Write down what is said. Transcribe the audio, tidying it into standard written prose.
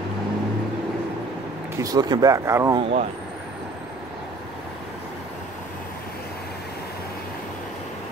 Keeps looking back. I don't know why.